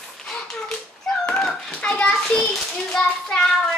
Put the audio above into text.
I got sweet, you got sour.